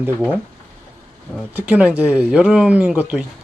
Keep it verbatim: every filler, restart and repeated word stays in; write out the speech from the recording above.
되고, 어, 특히나 이제 여름인 것도